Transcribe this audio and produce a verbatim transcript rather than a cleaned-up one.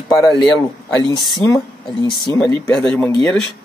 Paralelo ali em cima, ali em cima, ali perto das mangueiras.